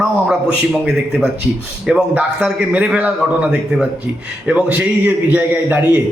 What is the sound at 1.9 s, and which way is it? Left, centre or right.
A man's voice, centre.